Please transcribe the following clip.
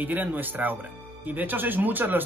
En nuestra obra. Y de hecho sois muchos los